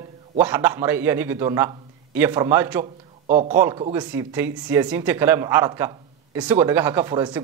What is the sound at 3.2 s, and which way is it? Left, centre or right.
A man's voice, centre.